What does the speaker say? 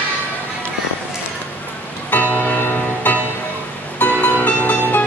(no speech)